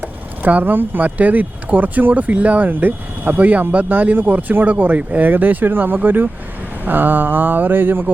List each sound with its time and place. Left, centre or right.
0.4 s speech: right